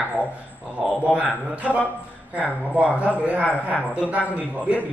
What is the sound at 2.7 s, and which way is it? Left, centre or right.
A man's voice, right.